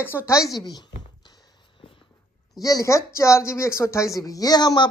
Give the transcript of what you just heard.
128 GB, ये लिखा है 4 GB 128 GB। ये हम।